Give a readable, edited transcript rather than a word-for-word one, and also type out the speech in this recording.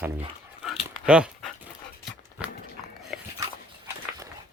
가능해. 자.